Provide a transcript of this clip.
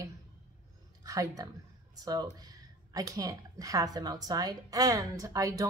hide them. So I can't have them outside, and I don't.